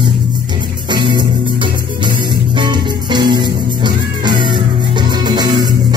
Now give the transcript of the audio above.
(no speech)